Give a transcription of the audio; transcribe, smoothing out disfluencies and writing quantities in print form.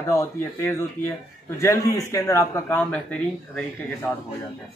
होती है, तेज़ होती है, तो जल्दी इसके अंदर आपका काम बेहतरीन तरीके के साथ हो जाता है।